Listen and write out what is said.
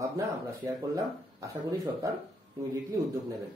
ভাবনা আমরা শেয়ার করলাম। আশা করি সরকার ইমিডিয়েটলি উদ্যোগ নেবেন।